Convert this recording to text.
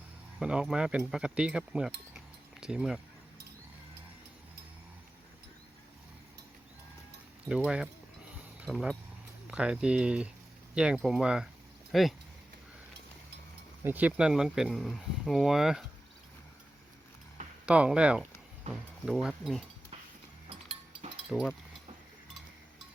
มันออกมาเป๋นปกติครับ เมือก สีเมือก ดูไว้ครับ สำหรับใครตี้แย้งผมว่า เฮ้ย ในคลิปนั้นมันเป๋นงัวต๊องแล้ว ดูครับ นี่ ดูครับ